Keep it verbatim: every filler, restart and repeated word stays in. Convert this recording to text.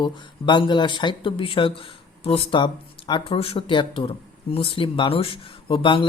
বাংলা সাহিত্য বিষয়ক প্রস্তাব আঠারোশো তিয়াত্তর, মুসলিম মানুষ ও বাংলা।